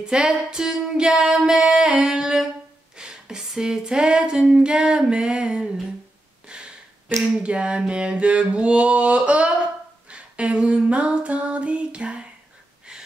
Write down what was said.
C'était une gamelle, c'était une gamelle de bois, et vous ne m'entendez guère.